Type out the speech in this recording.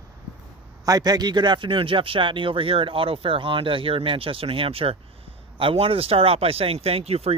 Hi, Peggy. Good afternoon. Jeff Shatney over here at AutoFair Honda here in Manchester, New Hampshire. I wanted to start off by saying thank you for